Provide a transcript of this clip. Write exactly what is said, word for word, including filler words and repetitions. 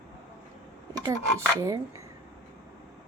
এটা কিসের?